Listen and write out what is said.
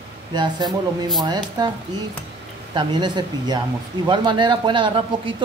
Le hacemos lo mismo a esta y también le cepillamos. Igual manera pueden agarrar poquito.